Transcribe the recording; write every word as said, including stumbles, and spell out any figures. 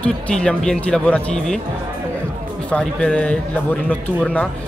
Tutti gli ambienti lavorativi, i fari per i lavori in notturna.